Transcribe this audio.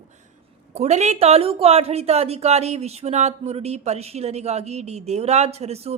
ಕೂಡಲೇ ತಾಲೂಕು ಆಡಳಿತ ಅಧಿಕಾರಿ ವಿಶ್ವನಾಥ್ ಮುರುಡಿ ಪರಿಶೀಲನೆಗಾಗಿ ಡಿ ದೇವರಾಜ್ ಅರಸು.